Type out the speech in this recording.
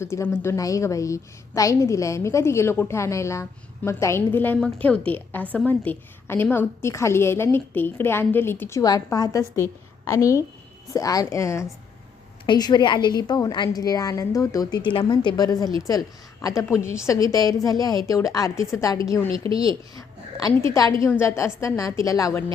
तो तिला म्हणतो, नाही गं बाई, ताईने दिलाय, मी कधी गेलो कुठे आणायला, मग ताईने दिलाय मग ठेवते असं म्हणते. आणि मग ती खाली यायला निघते. इकडे अंजली तिची वाट पाहत असते आणि ऐश्वर्या आलेली पाहून अंजलीला आनंद होतो. ती तिला म्हणते, बरं झाली, चल आता पूजेची सगळी तयारी झाली आहे, तेवढं आरतीचं ताट घेऊन इकडे ये. आणि ती ताट घेऊन जात असताना तिला लावण्या.